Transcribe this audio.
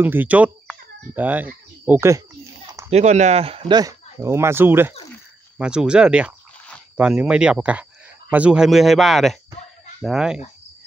Thì chốt. Đấy, ok. Thế còn đây, Mazu đây. Mazu rất là đẹp. Toàn những máy đẹp cả. Mazu 20 23 đây. Đấy.